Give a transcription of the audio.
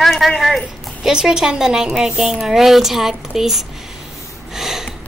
Hurry, hurry, hurry. Just pretend the Nightmare Gang already tagged, please.